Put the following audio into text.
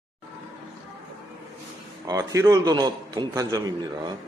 아, 티롤 도넛 동탄점입니다.